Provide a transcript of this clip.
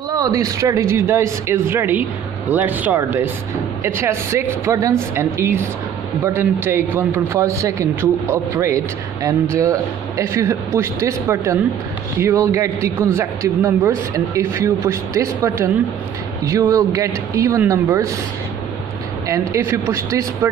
Hello, the strategy dice is ready. Let's start this. It has 6 buttons and each button take 1.5 seconds to operate, and if you push this button you will get the consecutive numbers, and if you push this button you will get even numbers, and if you push this